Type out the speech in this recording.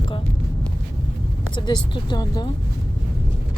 Це десь туди, да?